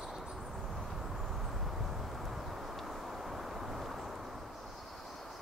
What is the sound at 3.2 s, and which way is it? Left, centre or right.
Vehicle, centre.